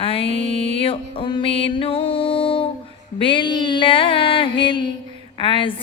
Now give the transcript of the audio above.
അയ്യുഅ്മിനൂ ബില്ലാഹിൽ.